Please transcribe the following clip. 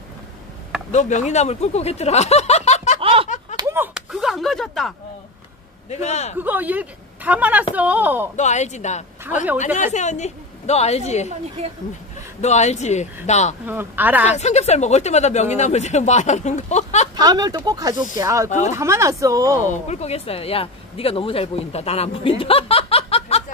너 명이나물 꿀꺽 했더라. 어머, 그거 안 가져왔다. 내가 그거 얘기 담아놨어. 너 알지 나. 다음에 올 때 안녕하세요 언니. 너 알지? 너 알지? 나. 알아. 삼겹살 먹을 때마다 명이나물 제가 말하는 거. 다음에 올 때 꼭 가져올게. 아, 그거 담아놨어. 꿀꺽 했어요. 야, 네가 너무 잘 보인다. 난 안 보인다.